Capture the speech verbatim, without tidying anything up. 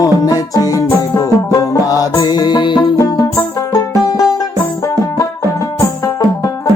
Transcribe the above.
চিনিব তোমারে?